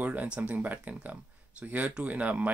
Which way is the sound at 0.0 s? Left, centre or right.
Right.